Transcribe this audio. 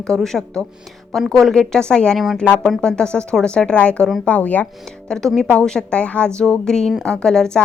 करू शकतो, पण कोलगेटच्या साह्याने म्हटलं आपण पण तसंच थोडंसं ट्राय करून पाहूया. तर तुम्ही पाहू शकताय हा जो ग्रीन कलरचा.